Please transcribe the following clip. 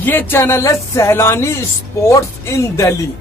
ये चैनल है सैलानी स्पोर्ट्स इन दिल्ली।